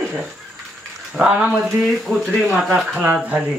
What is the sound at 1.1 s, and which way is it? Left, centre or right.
Speech, centre.